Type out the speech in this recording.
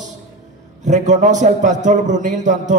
Reconoce al pastor Brunildo Antonio.